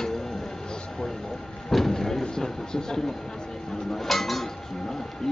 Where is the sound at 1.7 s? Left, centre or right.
Centre.